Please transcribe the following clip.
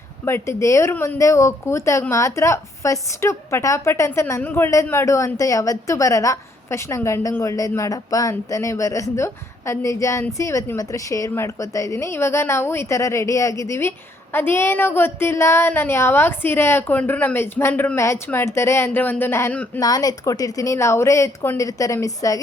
But ದೇವ್ರ ಮುಂದೆ ಹೋಗಿ ಕೂತಾಗ ಮಾತ್ರ ಫಸ್ಟು ಪಟಾಪಟ್ ಅಂತ ನನ್ಗೆ ಒಳ್ಳೇದು ಮಾಡು ಅಂತ ಯಾವತ್ತೂ ಬರಲ್ಲ. ಫಸ್ಟ್ ನನ್ನ ಗಂಡಂಗೆ ಒಳ್ಳೇದು ಮಾಡಪ್ಪ ಅಂತಲೇ ಬರೋದು. ಅದು ನಿಜ ಅನಿಸಿ ಇವತ್ತು ನಿಮ್ಮ ಹತ್ರ ಶೇರ್ ಮಾಡ್ಕೋತಾ ಇದ್ದೀನಿ. ಇವಾಗ ನಾವು ಈ ಥರ ರೆಡಿ ಆಗಿದ್ದೀವಿ. ಅದೇನೋ ಗೊತ್ತಿಲ್ಲ, ನಾನು ಯಾವಾಗ ಸೀರೆ ಹಾಕ್ಕೊಂಡ್ರು ನಮ್ಮ ಯಜಮಾನ್ರು ಮ್ಯಾಚ್ ಮಾಡ್ತಾರೆ. ಅಂದರೆ ಒಂದು ನಾನು ಎತ್ಕೊಟ್ಟಿರ್ತೀನಿ, ಇಲ್ಲ ಅವರೇ ಎತ್ಕೊಂಡಿರ್ತಾರೆ ಮಿಸ್ಸಾಗಿ.